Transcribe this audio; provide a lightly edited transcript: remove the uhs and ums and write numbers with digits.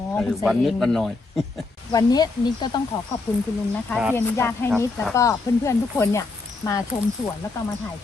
ใส่วันนิดวันหน่อย วันนี้นิดก็ต้องขอขอบคุณคุณลุงนะคะ ครับ ที่อนุญาตให้นิดแล้วก็เพื่อนๆทุกคนเนี่ยมาชมสวนแล้วก็มาถ่าย